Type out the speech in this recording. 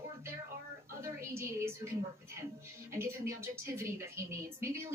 Or there are other ADAs who can work with him and give him the objectivity that he needs. Maybe he'll